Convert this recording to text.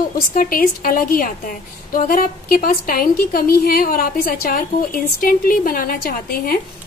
उसका टेस्ट अलग ही आता है। तो अगर आपके पास टाइम की कमी है और आप इस अचार को इंस्टेंटली बनाना चाहते हैं।